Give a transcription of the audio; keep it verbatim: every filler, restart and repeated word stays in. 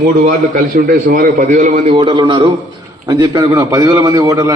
మూడు వార్డులు కలిసి ఉంటే సుమారుగా పదివేల మంది ఓటర్లు ఉన్నారు అని చెప్పి అనుకున్నా. పదివేల మంది ఓటర్లు.